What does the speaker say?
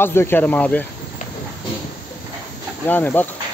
Az dökerim abi. Yani bak.